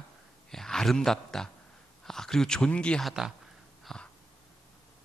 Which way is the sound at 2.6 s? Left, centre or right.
Left.